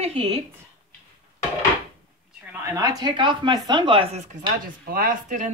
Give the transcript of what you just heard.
The heat. Turn on, and I take off my sunglasses because I just blasted in